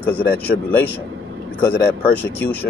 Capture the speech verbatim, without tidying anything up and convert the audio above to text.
Because of that tribulation, because of that persecution.